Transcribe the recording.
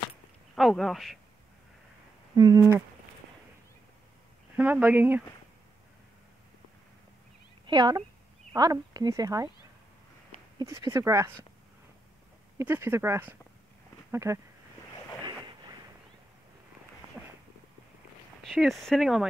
Oh gosh. Am I bugging you? Hey, Autumn. Autumn, can you say hi? Eat this piece of grass. Eat this piece of grass. Okay. She is sitting on my